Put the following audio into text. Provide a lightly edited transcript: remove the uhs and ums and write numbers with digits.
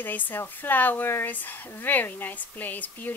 They sell flowers. Very nice place. Beautiful.